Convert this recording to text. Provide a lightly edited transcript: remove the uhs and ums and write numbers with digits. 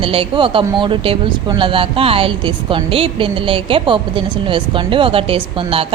ఇందులోకి ఒక 3 టేబుల్ స్పూన్ల దాకా ఆయిల్ తీసుకోండి. ఇప్పుడు ఇందులోకే పోపు దినుసులు వేసుకోండి. 1 టీ స్పూన్ దాకా.